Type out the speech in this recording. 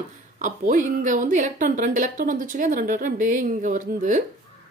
அப்போது இங்கே வந்து எலக்ட்ரான், ரெண்டு எலக்ட்ரான் வந்துச்சு இல்லையா? அந்த ரெண்டு எலக்ட்ரான் அப்படியே இங்கே வந்து.